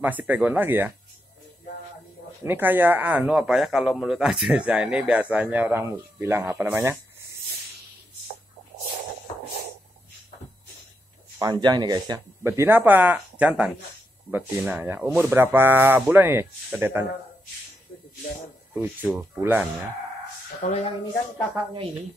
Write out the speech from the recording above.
Masih pegon lagi ya. Ini kayak anu apa ya, kalau menurut Aziza ini biasanya orang bilang apa namanya? Panjang ini guys ya. Betina apa jantan? Betina ya. Umur berapa bulan ini kedetannya? 7 bulan ya. Nah, kalau yang ini kan kakaknya ini.